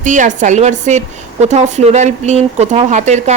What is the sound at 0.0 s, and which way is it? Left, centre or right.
A woman's voice, right.